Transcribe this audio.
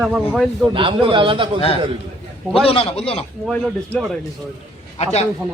আমার মোবাইল তো নামগুলো আলাদা কনসিডার হইব। বন্ধ না, না, বন্ধ না। মোবাইলের ডিসপ্লে বাড়াইলি। আচ্ছা।